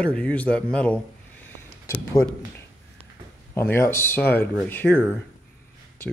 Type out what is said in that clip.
Better to use that metal to put on the outside right here to